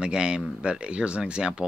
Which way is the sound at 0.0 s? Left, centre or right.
Centre.